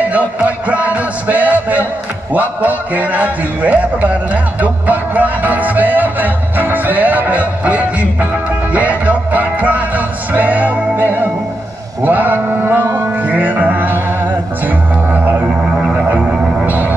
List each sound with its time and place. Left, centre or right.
0.0 s music: right
2.3 s a man's voice: right
8.7 s music: right
15.1 s music: right
15.6 s music: centre